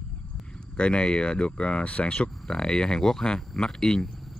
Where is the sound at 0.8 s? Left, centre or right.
Left.